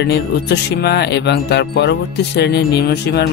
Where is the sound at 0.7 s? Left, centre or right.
Left.